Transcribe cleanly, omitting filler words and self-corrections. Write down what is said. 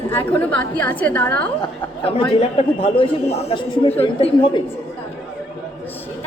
এখনো বাকি আছে, দাঁড়াও। তার মানে জেলারটা খুব ভালো হয়েছে এবং আকাশ কুসুমের প্রেমটা কি হবে? সেটা।